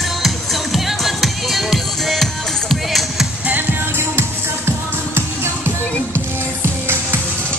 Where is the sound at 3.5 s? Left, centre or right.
Right.